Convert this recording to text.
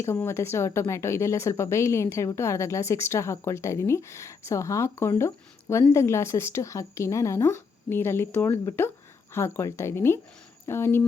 ಮತ್ತು ಟೊಮೆಟೊ ಇದೆಲ್ಲ ಸ್ವಲ್ಪ ಬೇಯಲಿ ಅಂತ ಹೇಳ್ಬಿಟ್ಟು ಅರ್ಧ ಗ್ಲಾಸ್ ಎಕ್ಸ್ಟ್ರಾ ಹಾಕ್ಕೊಳ್ತಾ ಇದ್ದೀನಿ. ಸೊ ಹಾಕ್ಕೊಂಡು ಒಂದು ಗ್ಲಾಸಷ್ಟು ಅಕ್ಕಿನ ನಾನು ನೀರಲ್ಲಿ ತೊಳೆದ್ಬಿಟ್ಟು ಹಾಕ್ಕೊಳ್ತಾ ಇದ್ದೀನಿ. ನಿಮ್ಮ.